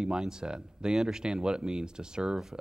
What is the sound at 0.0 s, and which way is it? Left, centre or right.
Speech, centre.